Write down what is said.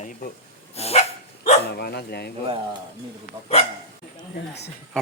Ibu. Kenapa na liang ibu?